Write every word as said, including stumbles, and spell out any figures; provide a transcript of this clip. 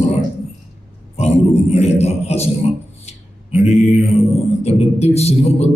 सम्राट, पांघरूण आणि आता हा सिनेमा. आणि अं, त्या प्रत्येक सिनेमाबद्दल.